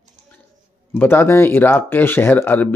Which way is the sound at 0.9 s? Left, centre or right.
Left.